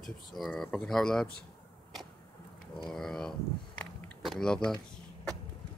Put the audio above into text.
Tips or Broken Heart Labs or Broken Love Labs.